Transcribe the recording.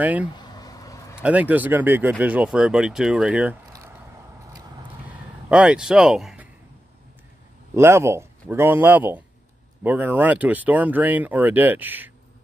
Drain. I think this is going to be a good visual for everybody too, right here. All right, so level. We're going level. But we're going to run it to a storm drain or a ditch.